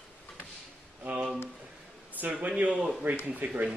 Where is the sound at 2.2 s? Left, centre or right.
Right.